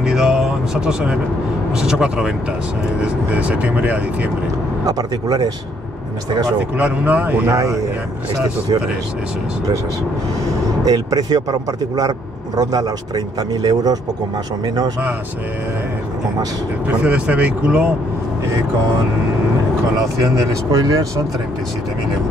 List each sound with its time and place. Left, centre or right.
0.0 s a sound: centre
1.8 s speech: centre
4.8 s speech: right
6.8 s speech: centre
10.8 s speech: right
16.8 s speech: centre
20.2 s speech: right